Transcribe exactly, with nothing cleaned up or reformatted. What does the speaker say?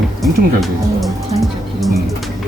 엄청 잘 돼 있어. 어, 간이 잘 음.